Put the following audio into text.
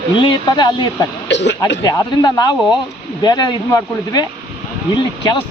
ಇಲ್ಲಿ ಇರ್ತಾರೆ, ಅಲ್ಲಿ ಇರ್ತಾರೆ. ಅದಕ್ಕೆ ಅದರಿಂದ ನಾವು ಬೇರೆ ಇದು ಮಾಡ್ಕೊಂಡಿದ್ವಿ. ಇಲ್ಲಿ ಕೆಲಸ.